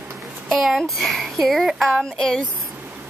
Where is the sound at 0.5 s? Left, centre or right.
Centre.